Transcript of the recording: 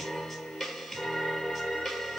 (no speech)